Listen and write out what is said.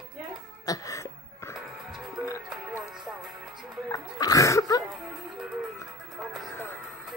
Yes. Two birds, one stone. Two birds, one stone. Two birds, one stone.